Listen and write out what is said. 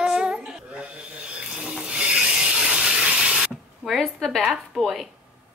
Where's the bath boy?